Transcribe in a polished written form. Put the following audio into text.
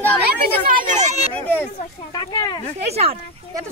সেই।